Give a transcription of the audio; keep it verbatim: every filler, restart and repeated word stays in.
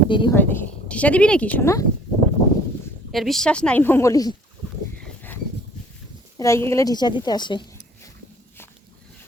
দেরি হয় দেখে। ঠিসা দিবি নাকি সোনা? এর বিশ্বাস নাই মঙ্গলি, রাইগে গেলে ঢিসা দিতে আসে।